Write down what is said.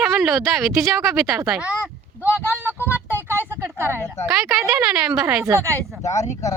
म्हणलं दावी तिच्यावर का बितारताय? हा, दोघांना नको वाटतंय काय सकट करायला. काय काय देणार नाही आम्ही भरायचं. बघायचं. दारी करा.